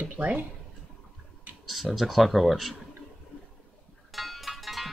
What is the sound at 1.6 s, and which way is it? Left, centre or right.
Speech, centre.